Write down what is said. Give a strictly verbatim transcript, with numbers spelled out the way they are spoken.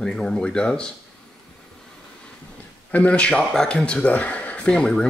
than he normally does. And then a shot back into the family room.